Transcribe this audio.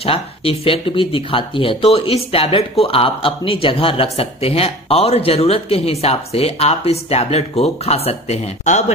अच्छा इफेक्ट भी दिखाती है। तो इस टैबलेट को आप अपनी जगह रख सकते हैं और जरूरत के हिसाब से आप इस टैबलेट को खा सकते हैं। अब।